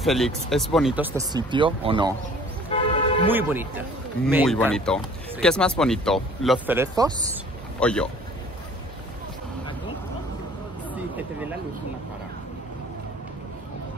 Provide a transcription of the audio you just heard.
Félix, ¿es bonito este sitio o no? Muy bonito. Muy bonito. Sí. ¿Qué es más bonito, los cerezos o yo? ¿Aquí? Sí, que te dé la luz en la cara.